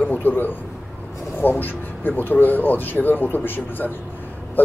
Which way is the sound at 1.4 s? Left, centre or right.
Left.